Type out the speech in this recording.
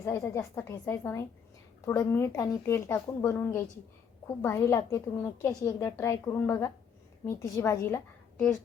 ठेचायचा, जास्त ठेचायचा नाही. थोडं मीठ आणि तेल टाकून बनवून घ्यायची, खूप भारी लागते. तुम्ही नक्की अशी एकदा ट्राय करून बघा मेथीची भाजीला टेस्ट.